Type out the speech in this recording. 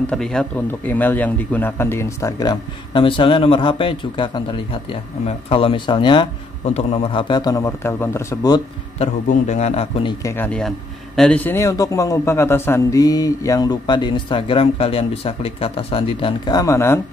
Terlihat untuk email yang digunakan di Instagram. Nah, misalnya nomor HP juga akan terlihat ya. Kalau misalnya untuk nomor HP atau nomor telepon tersebut terhubung dengan akun IG kalian. Nah, di sini untuk mengubah kata sandi yang lupa di Instagram, kalian bisa klik kata sandi dan keamanan.